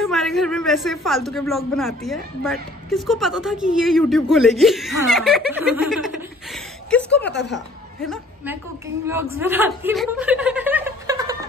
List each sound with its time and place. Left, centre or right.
0.0 s a man's voice: centre
7.1 s speech: left
8.0 s a woman's voice: centre